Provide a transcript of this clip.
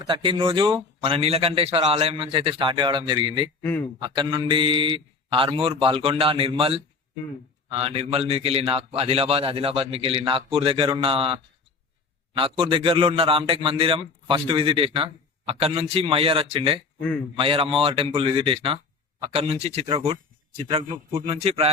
13 రోజు మన నీలకంఠేశ్వర ఆలయం నుంచి అయితే స్టార్ట్ కావడం జరిగింది. అక్కడ నుండి ఆర్మూర్, బాల్కొండ, నిర్మల్, నిర్మల్ మీదకి వెళ్ళి ఆదిలాబాద్, ఆదిలాబాద్ మీదకి వెళ్ళి నాగ్పూర్ దగ్గరలో ఉన్న రామ్టెక్ మందిరం ఫస్ట్ విజిట్ చేసిన. అక్కడ నుంచి మయ్యర్ వచ్చిండే, మయ్యర్ అమ్మవారి టెంపుల్ విజిట్ చేసిన. అక్కడ నుంచి చిత్రకూట్, చిత్రకూట్ నుంచి.